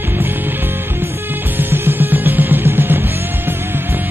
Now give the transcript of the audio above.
(no speech)